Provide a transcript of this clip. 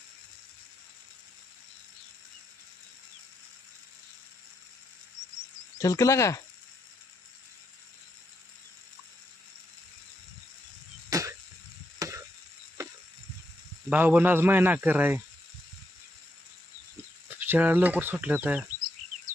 चल केला का? भाऊ पण आज महिना कर आहे, शाळा लवकर सुटलं तर.